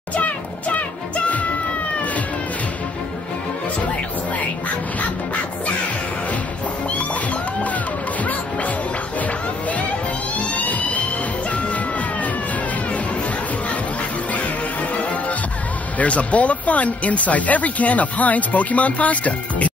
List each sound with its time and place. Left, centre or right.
0.1 s music: left
8.2 s music: left
10.3 s music: left
14.3 s music: left
16.0 s speech: left